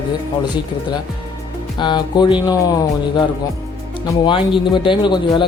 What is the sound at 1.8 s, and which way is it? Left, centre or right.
Speech, centre.